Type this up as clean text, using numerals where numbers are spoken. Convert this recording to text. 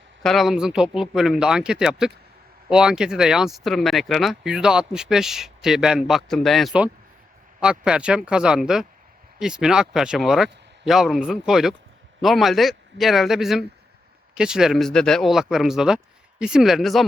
Kanalımızın topluluk bölümünde anket yaptık. O anketi de yansıtırım ben ekrana. %65'ti ben baktığımda en son. Akperçem kazandı. İsmini Akperçem olarak yavrumuzun koyduk. Normalde genelde bizim keçilerimizde de oğlaklarımızda da isimlerini zaman